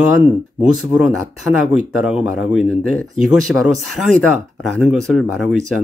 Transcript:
이러한 모습으로 나타나고 있다라고 말하고 있는데 이것이 바로 사랑이다라는 것을 말하고 있지.